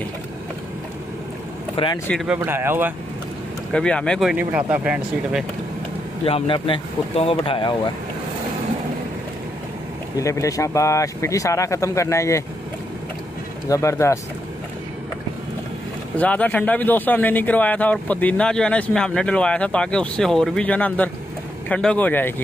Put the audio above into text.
Front seat पे बिठाया हुआ है, कभी हमें कोई नहीं बिठाता फ्रंट सीट पे, जो हमने अपने कुत्तों को बिठाया हुआ है। पीले पीले शाबाश, पीटी सारा ख़त्म करना है ये, ज़बरदस्त। ज़्यादा ठंडा भी दोस्तों हमने नहीं करवाया था, और पुदीना जो है ना इसमें हमने डलवाया था ताकि उससे और भी जो है ना अंदर ठंडक हो जाएगी।